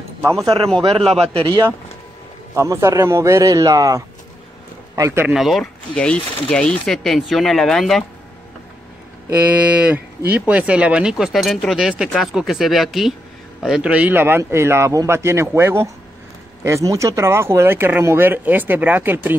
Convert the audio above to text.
Vamos a remover la batería. Vamos a remover el alternador. De ahí se tensiona la banda. Y pues el abanico está dentro de este casco que se ve aquí. Adentro de ahí la bomba tiene juego. Es mucho trabajo, ¿verdad? Hay que remover este bracket.